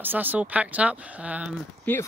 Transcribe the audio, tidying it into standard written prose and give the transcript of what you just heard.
That's us all packed up. Beautiful.